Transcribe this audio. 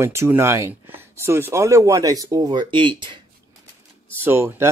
29. So it's only one that is over 8. So